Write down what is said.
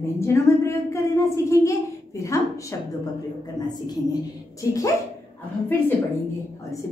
व्यंजनों में प्रयोग करना सीखेंगे, फिर हम शब्दों पर प्रयोग करना सीखेंगे। ठीक है, अब हम फिर से पढ़ेंगे और इसे।